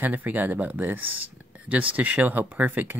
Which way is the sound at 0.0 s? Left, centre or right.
Right.